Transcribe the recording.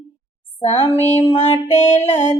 સામે માટેલ.